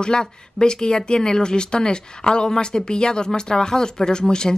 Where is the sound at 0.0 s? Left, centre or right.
Left.